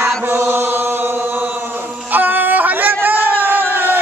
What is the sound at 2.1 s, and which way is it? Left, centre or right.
Music, right.